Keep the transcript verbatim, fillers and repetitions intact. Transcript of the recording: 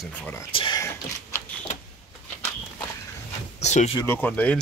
For that. So if you look on the